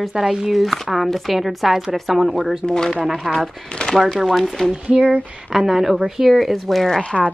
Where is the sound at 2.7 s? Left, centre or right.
Centre.